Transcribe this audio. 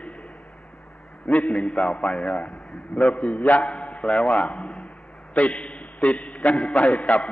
นิดหนึ่งต่อไปว่าโลกิยะแปลว่า ติดกันไปกับ